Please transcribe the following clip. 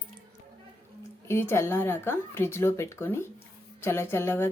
ఇది చల్లారాక ఫ్రిడ్జ్లో పెట్టుకొని చల్ల చల్లగా.